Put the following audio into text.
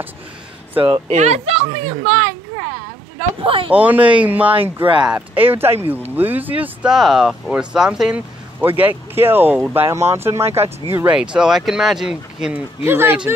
So if That's only in Minecraft. Don't play. Only Minecraft. Every time you lose your stuff or something, or get killed by a monster in Minecraft, you rage. So I can imagine you rage in